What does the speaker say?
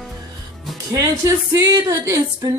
Can't you see that it's been